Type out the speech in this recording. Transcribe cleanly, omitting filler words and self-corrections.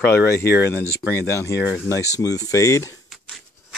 Probably right here, and then just bring it down here. Nice smooth fade.